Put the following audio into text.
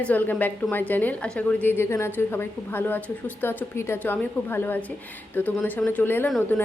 Welcome back to my channel. আশা করি যে যেখানে আছো সবাই খুব ভালো আছো, সুস্থ আছো, ফিট আছো। আমিও খুব ভালো আছি। তো তোমাদের সামনে চলে এলো নতুন।